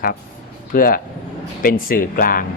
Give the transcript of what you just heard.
ครับ เพื่อเป็นสื่อกลาง